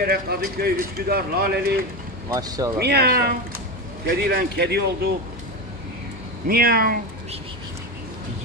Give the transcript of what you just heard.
Kadıköy, Üsküdar, Laleli. Maşallah. Miyav. Kediyle kedi oldu. Miyav.